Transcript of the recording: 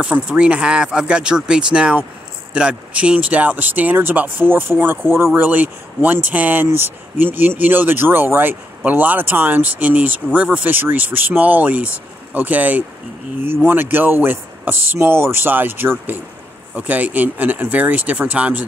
From 3.5. I've got jerkbaits now that I've changed out. The standard's about 4, 4.25 really, 110s. You know the drill, right? But a lot of times in these river fisheries for smallies, okay, you want to go with a smaller size jerkbait, okay, in various different times of